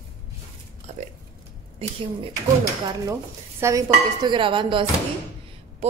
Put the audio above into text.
A ver, déjenme colocarlo. ¿Saben por qué estoy grabando así?